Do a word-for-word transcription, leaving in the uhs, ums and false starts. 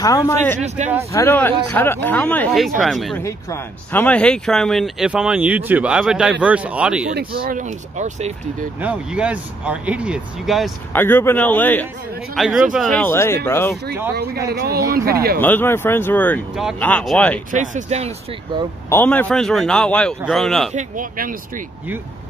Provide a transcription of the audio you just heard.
How am I? How do I? How do? How am I hate criming? For hate crimes. How am I hate criming if I'm on YouTube? I have a diverse audience. For our own, our safety, dude. No, you guys are idiots. You guys. I grew up in L A. I grew up in L A, bro. Street, bro. We got it all on video. Most of my friends were not white. Chase us down the street, bro. All my friends were not white growing up. You can't walk down the street. You.